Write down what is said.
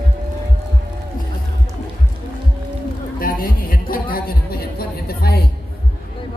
แบบนี้เห็นคนครับไม่เห็นคนเห็นแต่ไฟ